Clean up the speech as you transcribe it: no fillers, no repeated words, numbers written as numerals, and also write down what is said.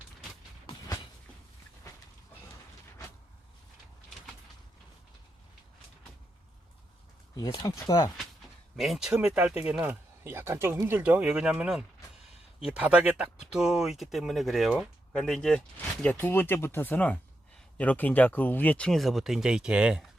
이게 상추가 맨 처음에 딸 때에는 약간 좀 힘들죠. 왜 그러냐면은 이 바닥에 딱 붙어 있기 때문에 그래요. 그런데 이제 두 번째 붙어서는 이렇게 이제 그 위에 층에서부터 이제 이렇게.